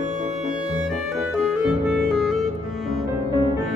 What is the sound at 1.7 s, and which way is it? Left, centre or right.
Clarinet, centre.